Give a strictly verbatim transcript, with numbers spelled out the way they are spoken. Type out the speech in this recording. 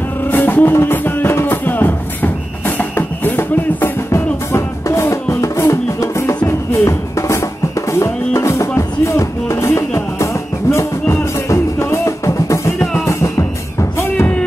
República de la Boca. Se presentaron para todo el público presente la agrupación murguera Los Barberitos. Mirá.